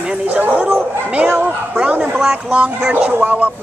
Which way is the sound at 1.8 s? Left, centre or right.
Right.